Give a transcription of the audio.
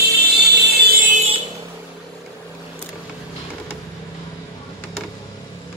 (no speech)